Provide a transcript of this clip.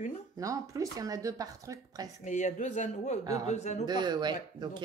Une. Non, plus, il y en a deux par truc presque. Mais il y a deux anneaux, deux anneaux par. Ouais. Donc,